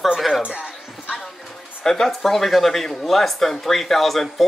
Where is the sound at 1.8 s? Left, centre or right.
Centre.